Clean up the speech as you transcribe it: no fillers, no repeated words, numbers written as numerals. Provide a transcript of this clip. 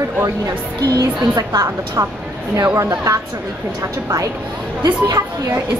Or, you know, skis, things like that on the top, you know, or on the back, certainly you can attach a bike. This we have here is